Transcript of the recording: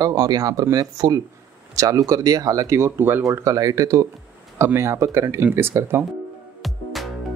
और यहाँ पर मैंने फुल चालू कर दिया, हालांकि वो 12 वोल्ट का लाइट है। तो अब मैं यहाँ पर करंट इंक्रीज़ करता हूँ।